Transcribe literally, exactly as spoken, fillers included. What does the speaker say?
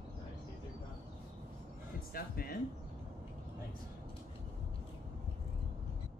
Nice, easier done. Good stuff, man. Thanks.